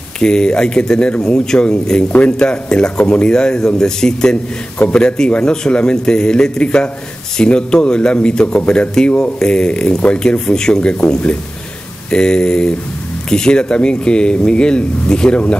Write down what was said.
Que hay que tener mucho en cuenta en las comunidades donde existen cooperativas, no solamente eléctrica, sino todo el ámbito cooperativo en cualquier función que cumple. Quisiera también que Miguel dijera una